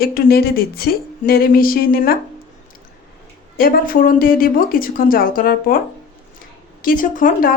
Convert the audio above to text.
একটু নেড়ে দিচ্ছি, নেড়ে মিশিয়ে নিলাম। এবার ফোড়ন দিয়ে দিব কিছুক্ষণ জাল করার পর। কিছুক্ষণ ডাল।